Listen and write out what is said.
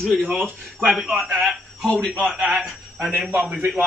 Really hard. Grab it like that, hold it like that, and then run with it like.